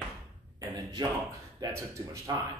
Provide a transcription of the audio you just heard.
and then jump. That took too much time.